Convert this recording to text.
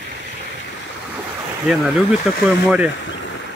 Лена любит такое море.